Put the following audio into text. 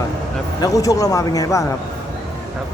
ครับ แล้วคู่ชกเรามาเป็นไงบ้างครับ ครับ